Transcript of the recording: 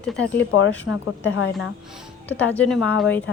থাকলে পড়াশোনা করতে হয় না, তো তার জন্য মামা বাড়ি।